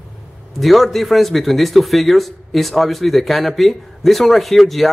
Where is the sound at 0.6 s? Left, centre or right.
Centre.